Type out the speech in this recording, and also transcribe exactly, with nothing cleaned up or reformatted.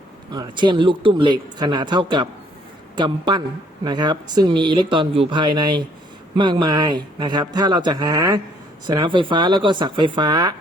เช่นลูกตุ้มเหล็กขนาดเท่ากับ กำปั้นนะครับ ซึ่งมีอิเล็กตรอนอยู่ภายในมากมายนะครับ ถ้าเราจะหาสนามไฟฟ้าแล้วก็ศักย์ไฟฟ้า